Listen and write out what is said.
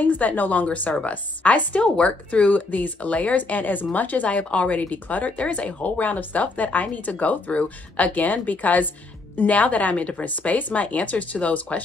Things that no longer serve us. I still work through these layers, and as much as I have already decluttered, there is a whole round of stuff that I need to go through again, because now that I'm in a different space, my answers to those questions